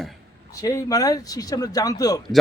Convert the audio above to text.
সেই মানে সিস্টেমটা জানতে হবে।